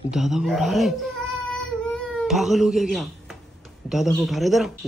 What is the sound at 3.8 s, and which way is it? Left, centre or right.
Speech, centre.